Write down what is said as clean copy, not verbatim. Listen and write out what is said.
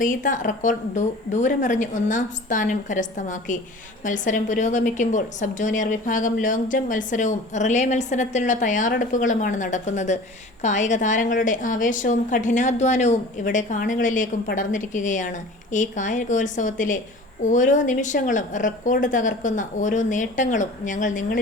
Preetha record ദൂരമെറിഞ്ഞ് ഒന്നാം സ്ഥാനം കരസ്ഥമാക്കി. മത്സരം പുരോഗമിക്കുമ്പോൾ സബ് ജൂനിയർ വിഭാഗം ലോങ് ജമ്പ് മത്സരവും റിലേ മത്സരത്തിനുള്ള തയ്യാറെടുപ്പുകളുമാണ് നടക്കുന്നത്. കായിക താരങ്ങളുടെ ആവേശവും കഠിനാധ്വാനവും ഇവിടെ കാണികളിലേക്കും പടർന്നിരിക്കുകയാണ്. ഈ കായികോത്സവത്തിലെ ഓരോ നിമിഷങ്ങളും റെക്കോർഡ് തകർക്കുന്ന ഓരോ നേട്ടങ്ങളും ഞങ്ങൾ നിങ്ങളിൽ.